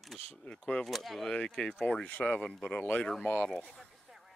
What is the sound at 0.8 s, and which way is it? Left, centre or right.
Speech, centre.